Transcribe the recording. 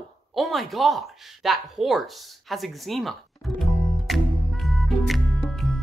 Oh my gosh, that horse has eczema.